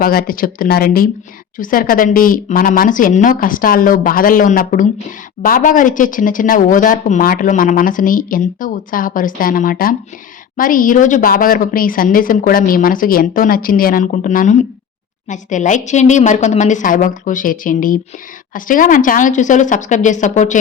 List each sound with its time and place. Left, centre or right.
0.0 s speech: left